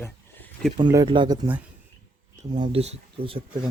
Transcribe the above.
ही पण लाईट लागत नाही, तुम्हाला दिसत शकतं का?